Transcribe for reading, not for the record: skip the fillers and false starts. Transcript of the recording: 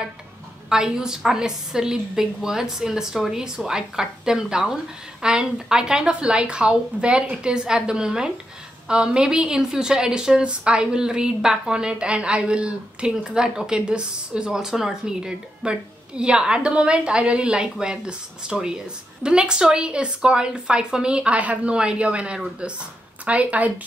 I used unnecessarily big words in the story, so I cut them down, and I kind of like where it is at the moment. Maybe in future editions I will read back on it and I will think that okay, this is also not needed, but yeah, at the moment I really like where this story is. The next story is called Fight For Me. I have no idea when I wrote this. I